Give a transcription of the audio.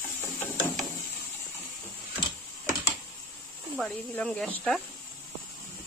বাড়িয়ে দিলাম গ্যাসটা।